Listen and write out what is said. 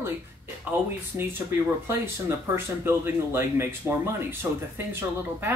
It always needs to be replaced, and the person building the leg makes more money. So the things are a little bad.